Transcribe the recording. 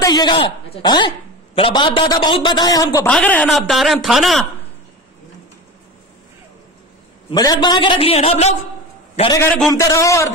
बताइएगा हैं? मेरा बाप दादा बहुत बताए हमको, भाग रहे हैं ना आप, जा रहे हैं हम थाना। मजाक बना के रख लिए ना आप लोग, घरे घरे घूमते रहो और।